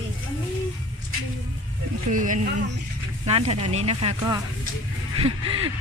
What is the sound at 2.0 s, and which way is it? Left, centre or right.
Speech, right.